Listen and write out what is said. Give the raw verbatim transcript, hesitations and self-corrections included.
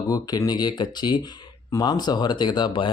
ಹಾಗೂ ಕೆನ್ನೆಗೆ ಕಚ್ಚಿ ಮಾಂಸ ಹೊರತೆಗೆದ ಭಯ.